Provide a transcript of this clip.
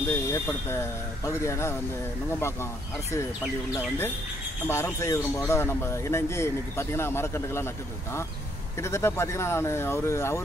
வந்து ஏற்படுத்த பகுதியான வந்து நுங்கம்பாக்கம் அரசு பள்ளி உள்ள வந்து நம்ம அறம் செய்ய விரும்போட நம்ம இணைஞ்சு இன்றைக்கி பார்த்தீங்கன்னா மரக்கன்றுகளாக நட்டுட்டு இருக்கோம். கிட்டத்தட்ட பார்த்தீங்கன்னா நான் அவர்